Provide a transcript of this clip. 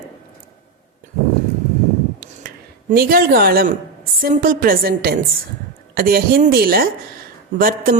நிகழ்காலம், simple present tense. அது ஹிந்தியில்.